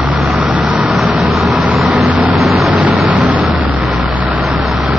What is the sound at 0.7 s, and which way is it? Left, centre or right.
Vehicle, centre.